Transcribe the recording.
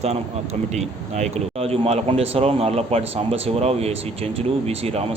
స్థానం కమిటీ నాయకులు రాజు Malakondeswararao, Narlapati Sambasivarao, AC చెంచులు, VC Rama.